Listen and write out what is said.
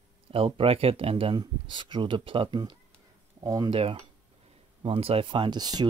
L bracket and then screw the platen on there once I find a